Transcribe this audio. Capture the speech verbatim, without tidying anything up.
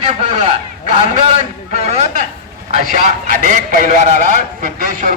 पोरं, कामगारांची पोरं, अशा अनेक पैलवानाला सिद्धेश्वर.